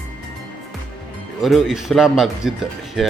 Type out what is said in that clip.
ഒരു ഇസ്ലാം മസ്ജിദ്.